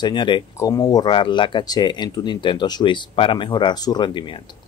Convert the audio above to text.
Enseñaré cómo borrar la caché en tu Nintendo Switch para mejorar su rendimiento.